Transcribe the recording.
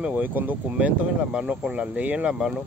Me voy con documentos en la mano, con la ley en la mano.